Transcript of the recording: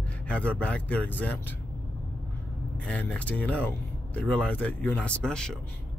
have their back, they're exempt. And next thing you know, they realize that you're not special.